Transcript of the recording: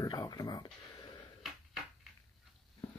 Talking about.